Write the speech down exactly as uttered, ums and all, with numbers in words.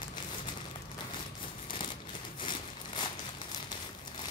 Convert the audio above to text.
(no speech)